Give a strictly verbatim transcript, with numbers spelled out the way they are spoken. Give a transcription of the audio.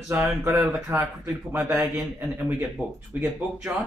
Zone, got out of the car quickly to put my bag in, and, and we get booked. We get booked, John.